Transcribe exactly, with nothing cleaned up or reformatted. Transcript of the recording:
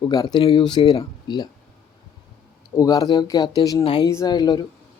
ഉഗാർത്തിനെ use ചെയ്തിനാ? ഇല്ല. ഉഗാർത്തയൊക്കെ അത്യാവശ്യം നൈസായിട്ടുള്ളൊരു.